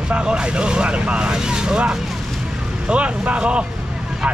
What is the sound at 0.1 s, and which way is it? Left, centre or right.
Speech, centre.